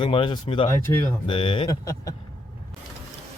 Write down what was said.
고생 많으셨습니다. 아니, 저희가 감사합니다. 네.